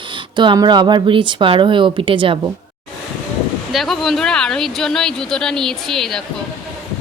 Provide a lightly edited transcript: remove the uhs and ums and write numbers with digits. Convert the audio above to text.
তো আমরা ওভারব্রিজ পার হয়ে ওপিটে যাব। দেখো বন্ধুরা, আরোহীর জন্য এই জুতোটা নিয়েছি, এই দেখো।